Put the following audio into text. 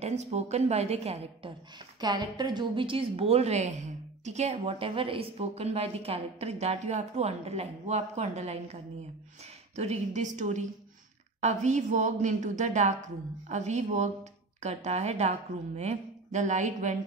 Spoken by the character, character जो भी चीज़ बोल रहे हैं, ठीक है, whatever is spoken by the character that you have to underline, वो आपको अंडरलाइन करनी है। तो read the story. Avi walked into the dark room. Avi walked करता है डार्क रूम में। The light went.